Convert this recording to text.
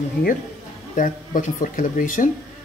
Here, that button for calibration.